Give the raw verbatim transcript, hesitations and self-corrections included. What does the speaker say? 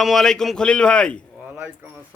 আসসালামু আলাইকুম খলিল ভাই। ওয়ালাইকুম।